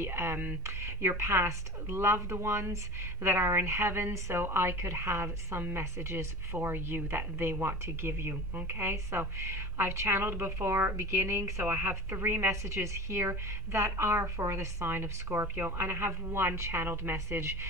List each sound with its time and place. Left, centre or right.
0.0 s a woman's voice: right